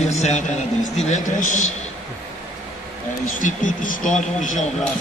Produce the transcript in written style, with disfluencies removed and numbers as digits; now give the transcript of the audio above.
Serra Canadense de Letras, Instituto Histórico e Geográfico.